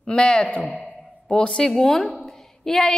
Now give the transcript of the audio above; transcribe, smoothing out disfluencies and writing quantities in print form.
Metro por segundo. E aí,